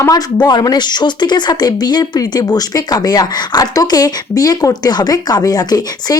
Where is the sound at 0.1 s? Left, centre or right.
Left.